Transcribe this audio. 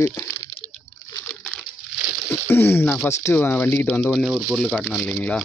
நான் ஃபஸ்ட்டு வண்டிக்கிட்ட வந்த உடனே ஒரு பொருள் காட்டினேன் இல்லைங்களா?